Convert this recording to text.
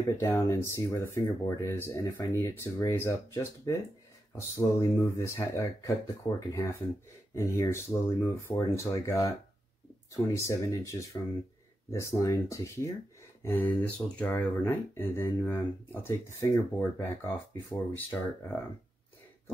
It down and see where the fingerboard is, and if I need it to raise up just a bit, I'll slowly move this, cut the cork in half and in here, slowly move it forward until I got 27 inches from this line to here, and this will dry overnight, and then I'll take the fingerboard back off before we start.